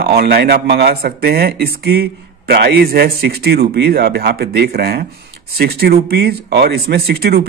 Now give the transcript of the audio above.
Online आप मंगा सकते हैं। इसकी प्राइस है 60 रुपीज। आप यहाँ पे देख रहे हैं 60 रुपीज और इसमें 60 रुपीज।